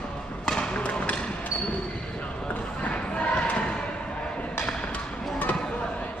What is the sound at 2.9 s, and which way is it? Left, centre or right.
Thump, left.